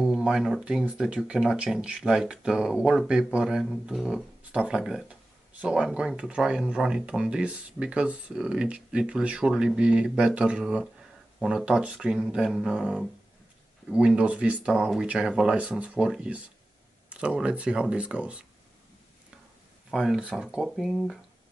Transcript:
Minor things that you cannot change, like the wallpaper and stuff like that. So I'm going to try and run it on this because it will surely be better on a touch screen than Windows Vista, which I have a license for, is. So let's see how this goes. Files are copying.